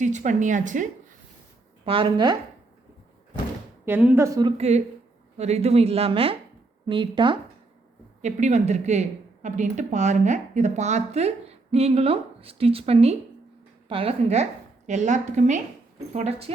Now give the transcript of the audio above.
Stitch பண்ணியாச்சு. பாருங்கள், எந்த சுருக்கு ஒரு இதுவும் இல்லாமல் நீட்டாக எப்படி வந்திருக்கு அப்படின்ட்டு பாருங்கள். இதை பார்த்து நீங்களும் ஸ்டிச் பண்ணி பழகுங்க. எல்லாத்துக்குமே தொடர்ச்சி.